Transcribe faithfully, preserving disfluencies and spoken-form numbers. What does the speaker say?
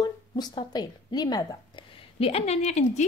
مستطيل. لماذا؟ لأنني عندي.